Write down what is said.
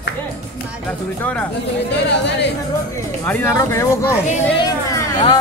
La suscriptora. La suscriptora, dale. Marina Roque, ¿ya buscó? Ah.